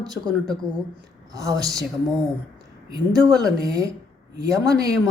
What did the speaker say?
ఉంచుకొనుటకు ఆవశ్యకము. ఇందువల్లనే యమ నియమ.